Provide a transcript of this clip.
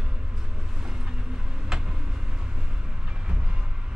(no speech)